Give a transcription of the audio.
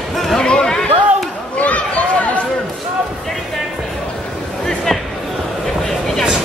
Jawohl! Jawohl! Sehr schön.